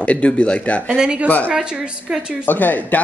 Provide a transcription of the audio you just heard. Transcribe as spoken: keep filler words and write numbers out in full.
It do be like that. And then he goes, But, scratchers, scratchers. Okay, that's.